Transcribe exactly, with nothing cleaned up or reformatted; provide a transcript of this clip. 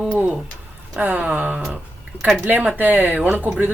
ಕಡಲೆ ಮತ್ತು ಒಣಕೊಬ್ಬರಿದು.